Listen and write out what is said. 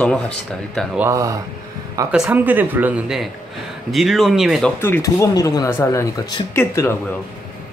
넘어갑시다. 일단 와, 아까 3교대 불렀는데 닐로님의 넋두리 두 번 부르고 나서 하려니까 죽겠더라고요.